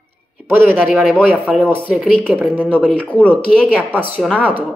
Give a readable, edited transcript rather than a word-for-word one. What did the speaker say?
E poi dovete arrivare voi a fare le vostre cricche prendendo per il culo chi è che è appassionato.